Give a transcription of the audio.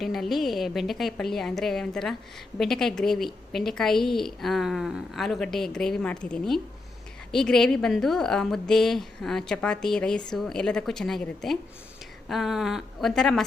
ನಲ್ಲಿ ಬೆಂಡೆಕಾಯಿ ಪಲ್ಯ, ಅಂದರೆ ಒಂಥರ ಬೆಂಡೆಕಾಯಿ ಗ್ರೇವಿ, ಬೆಂಡೆಕಾಯಿ ಆಲೂಗಡ್ಡೆ ಗ್ರೇವಿ ಮಾಡ್ತಿದ್ದೀನಿ. ಈ ಗ್ರೇವಿ ಬಂದು ಮುದ್ದೆ, ಚಪಾತಿ, ರೈಸು ಎಲ್ಲದಕ್ಕೂ ಚೆನ್ನಾಗಿರುತ್ತೆ. ಒಂಥರ.